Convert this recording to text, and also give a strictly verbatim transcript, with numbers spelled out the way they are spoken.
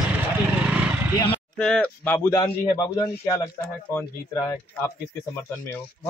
बाबूदान जी है। बाबूदान जी, क्या लगता है कौन जीत रहा है, आप किसके समर्थन में हो?